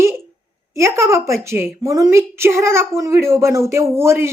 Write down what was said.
एका बापाची आहे म्हणून मी चेहरा दाखवून व्हिडिओ बनवते.